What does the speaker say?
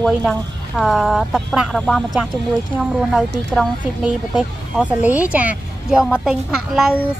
នឹងទឹកប្រាក់របស់ម្ចាស់ជំនួយខ្ញុំរស់នៅទីក្រុងស៊ីដនីប្រទេសអូស្ត្រាលីចាយកមកទិញផាក់ឡូវ។